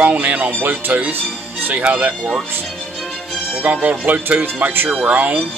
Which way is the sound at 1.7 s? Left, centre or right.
Right.